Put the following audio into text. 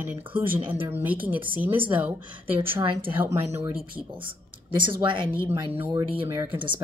And inclusion, and they're making it seem as though they are trying to help minority peoples. This is why I need minority Americans, especially.